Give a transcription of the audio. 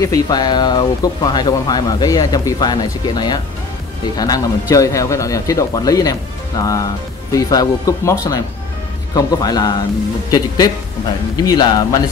Cái FIFA World Cup 2022 mà cái trong FIFA này, sự kiện này á, thì khả năng là mình chơi theo cái loại là chế độ quản lý anh em, là FIFA World Cup Mode anh em, không có phải là mình chơi trực tiếp, không phải giống như là.